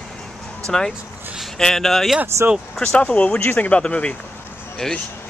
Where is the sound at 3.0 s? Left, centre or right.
Left.